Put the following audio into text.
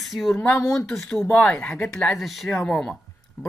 Your mom wants to buy، الحاجات اللي عايزه تشتريها ماما.